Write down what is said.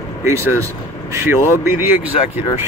He says, Sheila will be the executor.